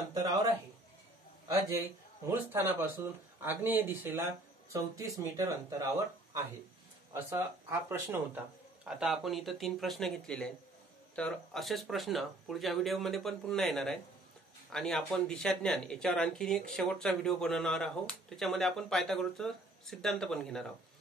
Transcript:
अंतरावर आहे. अजय मूळ स्थानापासून आग्नेय दिशेला 34 मीटर अंतरावर आहे. असा हा प्रश्न होता. आता आपण इथं 3 प्रश्न घेतलेले आहेत. तर असेच प्रश्न पुढच्या व्हिडिओमध्ये पण पुन्हा येणार आहे आणि आपण दिशाज्ञान याच्यावर आणखी एक शेवटचा व्हिडिओ बनवणार आहोत. त्याच्यामध्ये आपण पायथागोरसचा सिद्धांत पण घेणार आहोत.